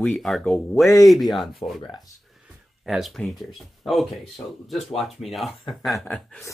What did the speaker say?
We are go way beyond photographs as painters. Okay, so just watch me now.